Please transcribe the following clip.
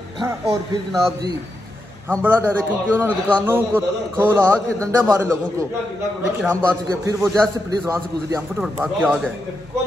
और फिर जनाब जी हम बड़ा डरे क्योंकि उन्होंने दुकानों को खोला के डंडे मारे लोगों को, लेकिन हम बच गए। फिर वो जैसे पुलिस वहाँ से गुजरी, हम फटाफट भाग के आ गए।